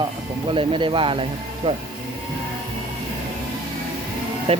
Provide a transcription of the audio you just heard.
ผมก็เลยไม่ได้ว่าอะไรครับก็ ใส่